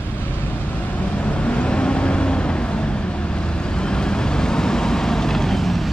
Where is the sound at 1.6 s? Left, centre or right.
Left.